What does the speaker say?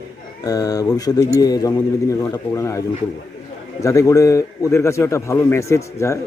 ভবিষ্যতে গিয়ে জন্মদিনের দিন এরকম একটা প্রোগ্রামের আয়োজন করব, যাতে করে ওদের কাছে একটা ভালো মেসেজ যায়।